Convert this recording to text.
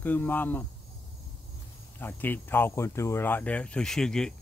Mama. I keep talking to her like that so she'll get